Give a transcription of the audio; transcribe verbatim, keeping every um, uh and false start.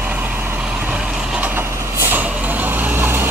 (no speech)